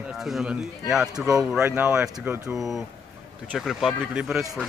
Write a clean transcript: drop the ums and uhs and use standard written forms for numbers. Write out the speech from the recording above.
Tournament. Yeah, I have to go right now. I have to go to Czech Republic, Liberec, for